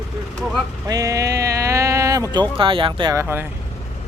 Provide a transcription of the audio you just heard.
แหม บักจกคายางแตกแล้วเขาเนี่ย